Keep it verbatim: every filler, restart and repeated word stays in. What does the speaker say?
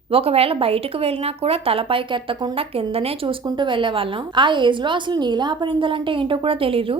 ఒకవేళ బయటకు వెళ్ళినా కూడా తల పైకి ఎత్తకుండా కిందనే చూసుకుంటూ వెళ్ళే వాళ్ళం. ఆ ఏజ్ లో అసలు నీలాపనిందలంటే ఏంటో కూడా తెలీదు.